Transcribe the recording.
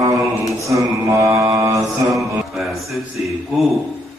သမ်ႇမႃႇသမ်ႇပုတ်ႉ 84 ၶု။